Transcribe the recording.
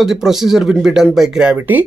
The procedure will be done by gravity.